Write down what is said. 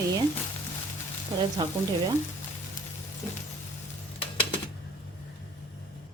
नाही आहे, परत झाकून ठेवूया.